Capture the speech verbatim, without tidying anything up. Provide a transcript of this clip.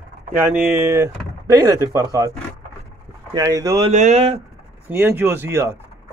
يعني بينت الفرخات، يعني ذولا اثنين جوزيات.